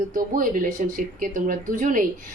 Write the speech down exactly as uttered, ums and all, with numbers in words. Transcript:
তবুও এই রিলেশনশিপকে তোমরা দুজনেই।